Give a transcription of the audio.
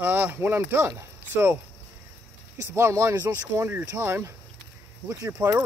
when I'm done. So I guess the bottom line is don't squander your time. Look at your priorities.